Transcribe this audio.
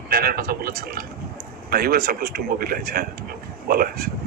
প্ল্যানের কথা বলেছেন না? না, he was supposed to mobilize, হ্যাঁ, বলা হয়েছে।